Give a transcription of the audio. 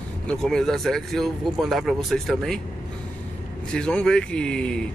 No começo da série, que eu vou mandar pra vocês também. Vocês vão ver que.